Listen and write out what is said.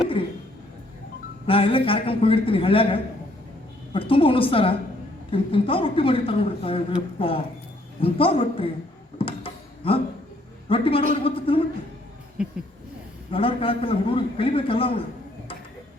ಐತ್ರಿ. ನಾ ಎಲ್ಲೇ ಕಾರ್ಯಕ್ರಮಕ್ಕೆ ಹೋಗಿರ್ತೀನಿ ಹಳ್ಳ್ಯಾಗ, ಬಟ್ ತುಂಬ ಉಣಿಸ್ತಾರ. ಇಂಥ ರೊಟ್ಟಿ ಮಾಡಿರ್ತಾರೆ ನೋಡ್ರಿ ತಾಯಂದ್ರಪ್ಪ, ಇಂಥ ರೊಟ್ಟಿ. ಹಾಂ, ರೊಟ್ಟಿ ಮಾಡೋರಿಗೆ ಗೊತ್ತಿತ್ತಿಲ್ಲ. ಮತ್ತೆ ದೊಡ್ಡವ್ರ ಕಾಲಕ್ಕೆಲ್ಲ ಹುಡುಗರಿಗೆ ಕಲಿಬೇಕೆಲ್ಲ ಅವನು.